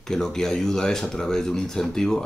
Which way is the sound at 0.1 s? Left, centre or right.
Centre.